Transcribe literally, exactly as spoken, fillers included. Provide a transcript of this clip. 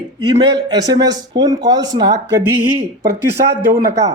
Email, S M S, phone कॉल्सना कधीही प्रतिसाद देऊ नका.